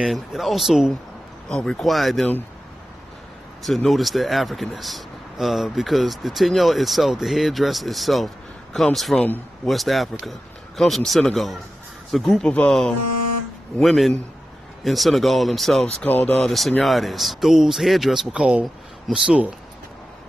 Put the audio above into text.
And it also required them to notice their Africanness, because the Tignol itself, the headdress itself, comes from West Africa, comes from Senegal. It's a group of women in Senegal themselves called the Senores. Those headdresses were called Masur.